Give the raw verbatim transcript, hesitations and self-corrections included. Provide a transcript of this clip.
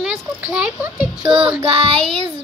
मैं इसको खिलाई बहुत। तो गाइस।